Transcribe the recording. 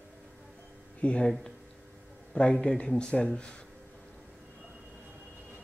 He had prided himself.